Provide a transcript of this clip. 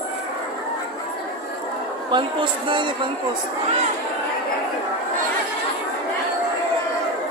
Pan-post na ini, pan-post.